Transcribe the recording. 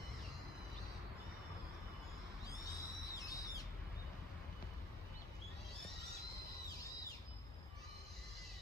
(no speech)